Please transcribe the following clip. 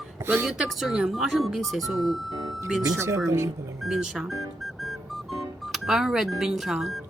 Well, yung texture niya, mukha siyang beans eh. So, beans siya for me. Beans yata siya talaga. Beans siya. Parang red bean siya.